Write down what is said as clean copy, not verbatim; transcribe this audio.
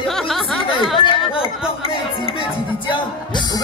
我放妹子，妹子伫遮。